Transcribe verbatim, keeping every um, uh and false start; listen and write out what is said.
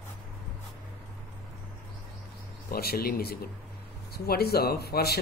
Partially miscible. So what is the partial?